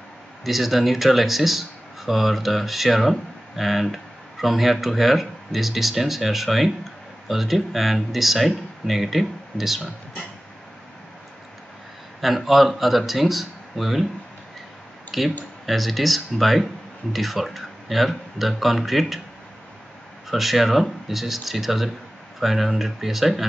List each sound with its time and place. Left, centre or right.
0.4 s speech: centre
12.2 s speech: centre
15.0 s speech: centre
20.2 s speech: centre